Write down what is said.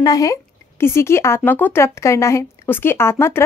है, किसी की आत्मा को तृप्त करना है। उसकी आत्मा तृप्त।